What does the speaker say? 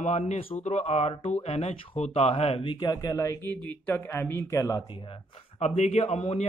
सामान्य सूत्र R2NH होता है, वे क्या कहलाएगी? द्वितीयक एमीन कहलाती है। अब देखिए अमोनिया।